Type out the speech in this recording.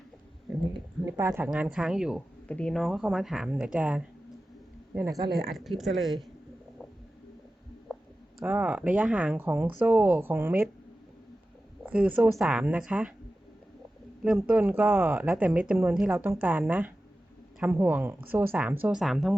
อันนี้ป้าถักงานค้างอยู่พอดีน้องเขาเข้ามาถามเดี๋ยวจะ เนี่ยนะก็เลยอัดคลิปซะเลย ก็ระยะห่างของโซ่ของเม็ด คือโซ่3นะคะ เริ่มต้นก็แล้วแต่เม็ดจำนวนที่เราต้องการนะ ทำห่วงโซ่3โซ่3ทั้ง